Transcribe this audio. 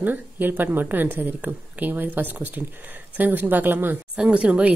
இயல் பாட்டு மட்டும் ஆன்சர் இருக்கும். ஓகேங்களா? இது first question. Second question பார்க்கலாமா? செகண்ட் கொஸ்டின் ரொம்ப